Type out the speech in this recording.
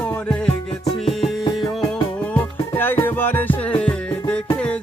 মরে গেছি, ও একবার সে দেখে।